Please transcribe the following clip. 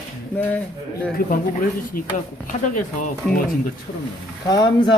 네. 네. 그 방법으로 해주시니까 꼭 화덕에서 구워진 것처럼 나옵니다. 감사.